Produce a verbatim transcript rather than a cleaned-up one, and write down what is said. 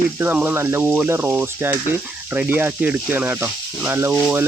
ഇട്ട് നമ്മൾ നല്ലപോലെ റോസ്റ്റാക്കി റെഡിയാക്കി എടുക്കുകയാണ് കേട്ടോ. നല്ലപോലെ.